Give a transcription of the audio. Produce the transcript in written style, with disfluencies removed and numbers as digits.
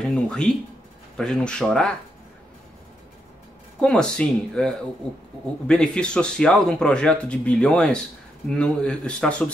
Gente não rir? Para a gente não chorar? Como assim? O benefício social de um projeto de bilhões não está sob